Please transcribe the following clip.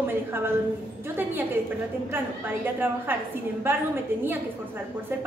Me dejaba dormir. Yo tenía que despertar temprano para ir a trabajar, sin embargo me tenía que esforzar por ser.